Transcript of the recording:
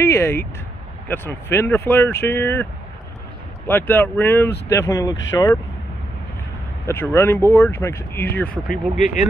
V8. Got some fender flares here. Blacked out rims, definitely looks sharp. Got your running boards, makes it easier for people to get in.